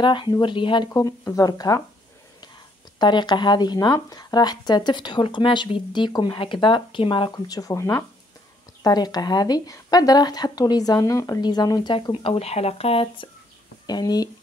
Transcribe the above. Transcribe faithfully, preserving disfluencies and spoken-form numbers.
راح نوريها لكم دركا بالطريقة هذه. هنا راح تفتحوا القماش بيديكم هكذا كما راكم تشوفوا هنا بالطريقة هذه. بعد راح تحطوا les anneaux les anneaux نتاعكم أو الحلقات يعني.